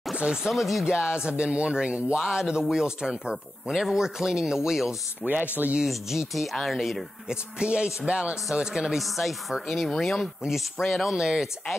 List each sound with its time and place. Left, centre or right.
0.1 s speech: centre
0.8 s speech: centre
5.2 s speech: right
5.9 s speech: centre
7.2 s speech: centre
8.9 s speech: centre